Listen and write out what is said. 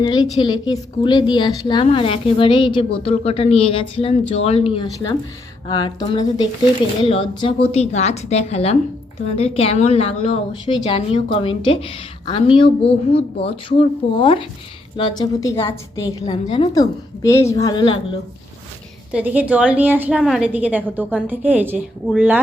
Finally ছেলেকে স্কুলে দিয়ে আসলাম, আর একেবারে এই যে বোতল কটা নিয়ে গেছিলাম, জল নিয়ে আসলাম। আর তোমরা তো দেখতেই পেলে লজ্জাপতি গাছ দেখালাম, তোমাদের কেমন লাগলো অবশ্যই জানিও কমেন্টে। আমিও বহুত বছর পর লজ্জাপতি গাছ দেখলাম, জানো তো, বেশ ভালো লাগলো। তো এদিকে জল নিয়ে আসলাম, আর এদিকে দেখো দোকান থেকে এই যে উল্লাস।